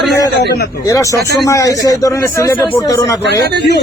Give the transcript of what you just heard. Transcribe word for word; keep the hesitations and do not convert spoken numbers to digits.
এরা সবসময় এসে এই ধরনের সিলেটে প্রতারণা করে।